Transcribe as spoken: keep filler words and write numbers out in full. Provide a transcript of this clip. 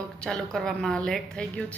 ચાલુ કરવામાં લેટ થઈ ગયું છે.